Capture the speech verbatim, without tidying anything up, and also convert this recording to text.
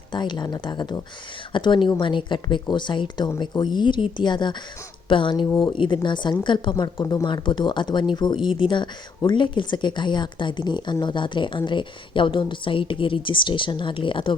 ಇಲ್ಲ ಅನ್ನೋದಾಗೋದು, ಅಥವಾ ನೀವು ಮನೆ ಕಟ್ಟಬೇಕು, ಸೈಟ್ ತೊಗೊಬೇಕು, ಈ ರೀತಿಯಾದ ಪ ನೀವು ಇದನ್ನು ಸಂಕಲ್ಪ ಮಾಡಿಕೊಂಡು ಮಾಡ್ಬೋದು. ಅಥವಾ ನೀವು ಈ ದಿನ ಒಳ್ಳೆ ಕೆಲಸಕ್ಕೆ ಕೈ ಹಾಕ್ತಾ ಇದ್ದೀನಿ ಅನ್ನೋದಾದರೆ, ಅಂದರೆ ಯಾವುದೋ ಒಂದು ಸೈಟ್ಗೆ ರಿಜಿಸ್ಟ್ರೇಷನ್ ಆಗಲಿ ಅಥವಾ.